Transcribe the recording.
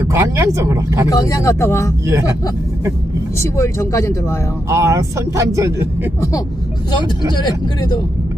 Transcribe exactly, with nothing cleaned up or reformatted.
광양 쪽으로 가는 광양 갔다 와. 예. 이십오 일 전까지는 들어와요. 아, 성탄절. 성탄절에 그래도.